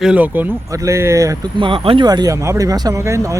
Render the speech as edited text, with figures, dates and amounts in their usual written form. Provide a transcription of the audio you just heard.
એ લોકોનું. એટલે ટૂંકમાં અંજવાળિયામાં, આપણી ભાષામાં કહીએ ને.